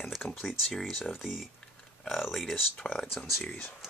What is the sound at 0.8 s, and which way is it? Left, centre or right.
Speech, centre.